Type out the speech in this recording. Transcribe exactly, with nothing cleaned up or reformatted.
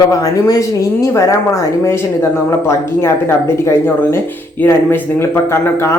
അപ്പോൾ അനിമേഷൻ ഇനി വരാൻ പോണ അനിമേഷൻ ഇതാണ്. നമ്മളെ പ്ലഗിങ് ആപ്പിന്റെ അപ്ഡേറ്റ് കഴിഞ്ഞ ഉടനെ ഈ ഒരു അനിമേഷൻ നിങ്ങളിപ്പോൾ കണ്ണ.